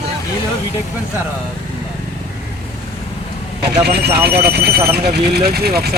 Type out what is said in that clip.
వీలు వీటెక్కిపోయింది సార్. పెద్దాపురం సామర్లకోట వస్తుంటే సడన్గా వీల్లోకి ఒకసారి.